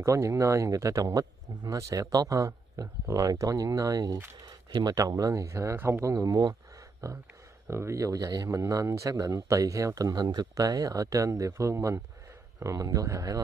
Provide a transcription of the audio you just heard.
Có những nơi người ta trồng mít nó sẽ tốt hơn, rồi có những nơi khi mà trồng lên thì không có người mua. Đó. Ví dụ vậy, mình nên xác định tùy theo tình hình thực tế ở trên địa phương mình có thể.